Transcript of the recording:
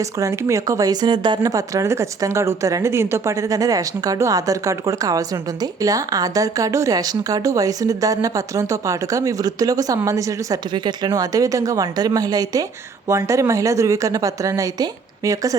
చేసుకోవడానికి మీ యొక్క వయసు నిర్ధారణ పత్రం అనేది ఖచ్చితంగా అడుగుతారండి. దీంతో పాటుగానే ration card, Aadhaar card కూడా కావాల్సి ఉంటుంది. ఇలా ఆధార్ card, ration card, వయసు నిర్ధారణ పత్రంతో పాటుగా మీ వృత్తులకు సంబంధించిన సర్టిఫికెట్లను, అదేవిధంగా ఒంటరి మహిళ అయితే ఒంటరి మహిళా ధృవీకరణ పత్రాన్ని అయితే మీ యొక్క